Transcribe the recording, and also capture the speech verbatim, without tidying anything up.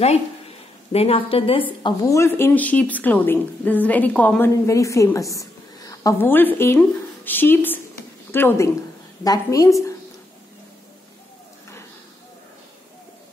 Right? Then after this, a wolf in sheep's clothing. This is very common and very famous. A wolf in sheep's clothing. That means